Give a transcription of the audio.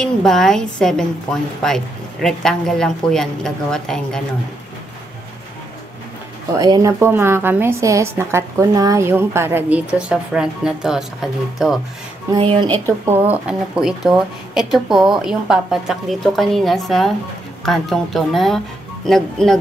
By 7.5. Rectangle lang po yan. Gagawa tayong ganon. O, ayan na po mga kameses. Nakat ko na yung para dito sa front na to, saka dito. Ngayon, ito po, ano po ito? Ito po, yung papatak dito kanina sa kantong to na nag